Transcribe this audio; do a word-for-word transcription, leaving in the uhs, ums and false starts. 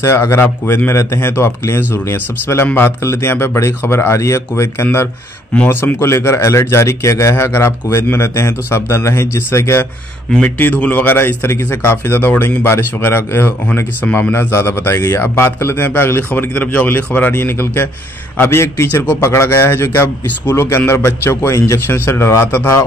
अगर आप कुवैत में रहते हैं तो आपके लिए ज़रूरी है। सबसे पहले हम बात कर लेते हैं, यहाँ पे बड़ी खबर आ रही है, कुवैत के अंदर मौसम को लेकर अलर्ट जारी किया गया है। अगर आप कुवैत में रहते हैं तो सावधान रहें, जिससे कि मिट्टी धूल वगैरह इस तरीके से काफ़ी ज़्यादा उड़ेंगी, बारिश वगैरह होने की संभावना ज़्यादा बताई गई है। अब बात कर लेते हैं यहाँ पे अगली खबर की तरफ। जो अगली खबर आ रही है निकल के, अभी एक टीचर को पकड़ा गया है जो कि अब स्कूलों के अंदर बच्चों को इंजेक्शन से डराता था।